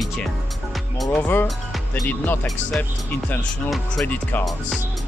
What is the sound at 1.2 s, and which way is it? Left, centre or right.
Speech, left.